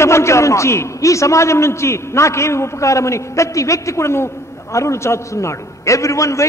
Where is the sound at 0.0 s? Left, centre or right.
Left.